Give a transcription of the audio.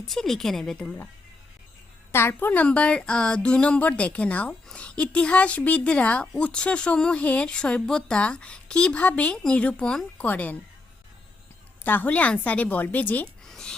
লিখে নেবে তোমরা। তারপর নাম্বার 2 নম্বর দেখে নাও, ইতিহাসবিদরা উৎসসমূহের সভ্যতা কিভাবে নিরূপণ করেন? তাহলে আনসারে বলবে যে